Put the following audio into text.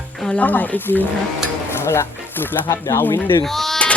เอาลำไหนอีกดีคะ เอาละหลุดแล้วครับ เดี๋ยวเอาวินดึง